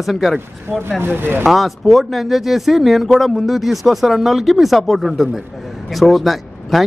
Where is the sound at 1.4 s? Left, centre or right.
Centre.